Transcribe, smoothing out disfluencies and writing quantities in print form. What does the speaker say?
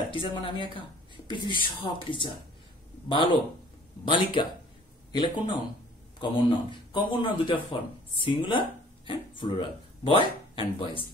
Teacher মানে আমি একা, পৃথিবীর সব টিচার, বালক, বালিকা, এগুলো কোন noun? Common noun. Common noun দুটা form, singular and plural, boy and boys.